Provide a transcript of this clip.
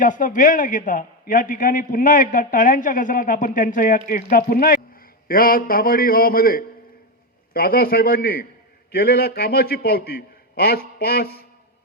जास्त वेळ न घेता या ठिकाणी पुन्हा एकदा टाळ्यांच्या गजरात आपण त्यांचं एकदा पुन्हा या दाभाडी गावामध्ये दादासाहेबांनी केलेल्या कामाची पावती आज 5.